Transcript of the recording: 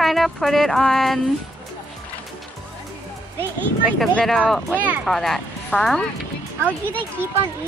Kind of put it on like a little, what do you call that? Firm? How do they keep on eating?